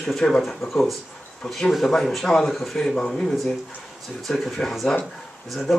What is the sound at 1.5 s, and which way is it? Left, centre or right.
Speech, centre.